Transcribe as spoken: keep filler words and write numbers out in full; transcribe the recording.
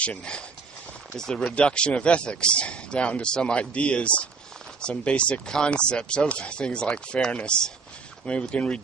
Is the reduction of ethics down to some ideas, some basic concepts of things like fairness. I mean, we can